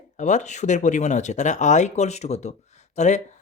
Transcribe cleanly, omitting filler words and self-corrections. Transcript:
আবার সুদের পরিমাণ আছে। তাহলে I equals to কত? তাহলে